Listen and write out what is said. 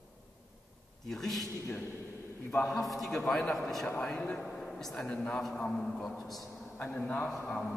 Die richtige, die wahrhaftige weihnachtliche Eile ist eine Nachahmung Gottes, eine Nachahmung.